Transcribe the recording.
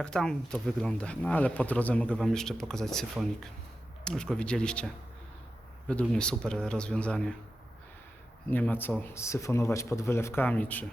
Jak tam to wygląda. No ale po drodze mogę Wam jeszcze pokazać syfonik. Już go widzieliście. Według mnie super rozwiązanie. Nie ma co syfonować pod wylewkami czy